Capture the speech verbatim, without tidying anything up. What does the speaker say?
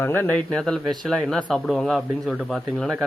Night நேரத்தில் ஸ்பெஷலாக என்ன சாப்பிடுவாங்க அப்படின்னு சொல்லிட்டு பார்த்தீங்கன்னா.